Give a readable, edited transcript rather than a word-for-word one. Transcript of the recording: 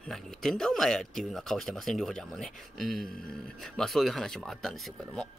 何言ってんだお前っていうような顔してますね、りょうちゃんもね。まあそういう話もあったんですよけども。